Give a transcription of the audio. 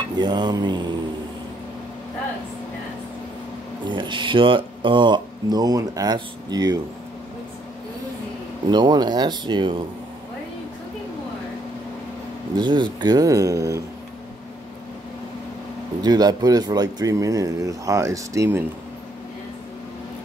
Yummy. That looks nasty. Yeah, shut up. No one asked you. Looks oozy. No one asked you. Why are you cooking more? This is good. Dude, I put this for like 3 minutes. It's hot. It's steaming. Nasty.